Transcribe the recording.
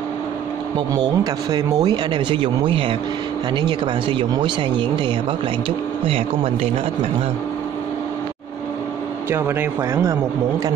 Một muỗng cà phê muối, ở đây mình sử dụng muối hạt. Nếu như các bạn sử dụng muối xay nhuyễn thì bớt lại một chút, muối hạt của mình thì nó ít mặn hơn. Cho vào đây khoảng một muỗng canh.